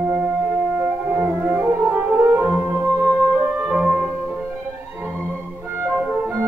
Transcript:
(no speech)